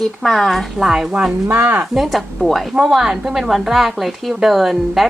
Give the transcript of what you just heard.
มาหลายวันมาก เนื่องจากป่วย เมื่อวานเพิ่งเป็นวันแรกเลยที่เดินได้